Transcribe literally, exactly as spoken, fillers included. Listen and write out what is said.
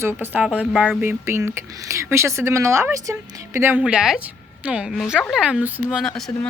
Поставили Barbie Pink. Ми зараз сидимо на лавочці, підемо гуляти. Ну, ми вже гуляємо, ну сидимо на, сидимо.